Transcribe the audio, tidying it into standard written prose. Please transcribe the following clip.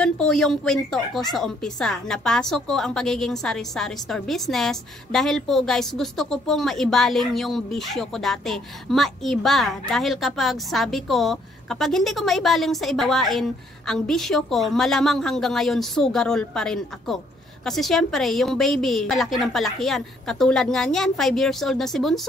Yun po yung kwento ko sa umpisa. Napasok ko ang pagiging sari-sari store business dahil po guys, gusto ko pong maibaling yung bisyo ko dati. Maiba. Dahil kapag sabi ko, kapag hindi ko maibaling sa ibawain ang bisyo ko, malamang hanggang ngayon sugarol pa rin ako. Kasi syempre, yung baby, palaki ng palaki yan. Katulad nga niyan, 5 years old na si Bunso.